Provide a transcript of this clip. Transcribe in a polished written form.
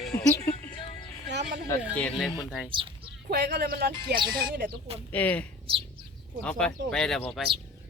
น้ำมัน ชัดเจนเลยคนไทย ควายก็เลยมานอนเกลียกอยู่แถวนี้แหละทุกคน เออ เอาไป ไปแล้วบอกไป